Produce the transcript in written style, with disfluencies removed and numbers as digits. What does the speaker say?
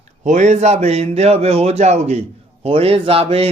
হয়ে যাবে হিন্দি হবে হো যাওগি। হয়ে যাবে।